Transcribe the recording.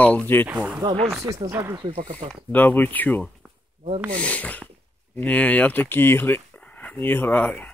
Обалдеть можно. Да, можешь сесть на задницу и покататься. Да вы чё? Нормально. Не, я в такие игры не играю.